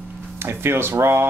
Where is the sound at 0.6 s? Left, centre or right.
Right.